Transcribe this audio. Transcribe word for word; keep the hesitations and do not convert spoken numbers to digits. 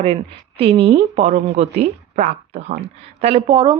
তিনি পরম গতি প্রাপ্ত হন। তাহলে পরম।